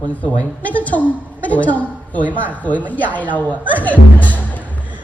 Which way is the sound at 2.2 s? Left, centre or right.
Right.